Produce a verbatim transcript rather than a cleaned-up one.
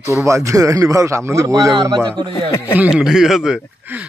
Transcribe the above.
তোর বাড়িতে যায়নি বা সামনে দিয়ে বই যাবো, ঠিক আছে।